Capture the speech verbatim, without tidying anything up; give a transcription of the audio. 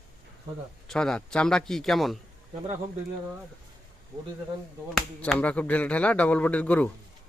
ছ দাঁত। চামড়া কি কেমন? ক্যামেরা খুব ঢিলে না, বডি দেখেন, ডবল বডি। চামড়া খুব ঢেলা ঢেলা, ডবল বডির গরু।